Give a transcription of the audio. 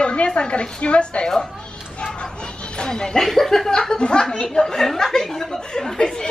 お姉さんから聞きましたよ。ないないない。ないよ。ないよ。